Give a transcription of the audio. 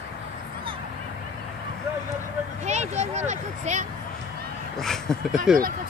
Hey, do I run like Coach Sam? Do I run like Coach